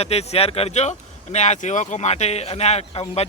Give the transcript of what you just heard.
તે શેર કરજો અને આ સેવકો માટે અને આ અંબાજી.